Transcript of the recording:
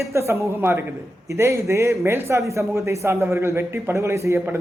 சமூகமாக இருக்குது. இதே இது மேல் சாதி சமூகத்தை சார்ந்தவர்கள் வெட்டி படுகொலை செய்யப்படும்.